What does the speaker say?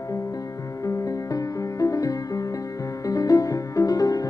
(no speech)